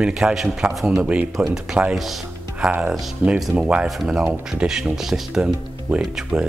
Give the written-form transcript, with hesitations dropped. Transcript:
Communication platform that we put into place has moved them away from an old traditional system, which